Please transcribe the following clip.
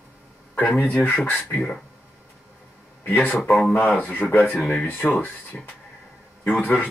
Комедия Шекспира. Пьеса полна зажигательной веселости и утверждает.